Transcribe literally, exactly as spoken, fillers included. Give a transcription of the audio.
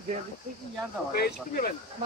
Yer de var. Çıktım ya ben.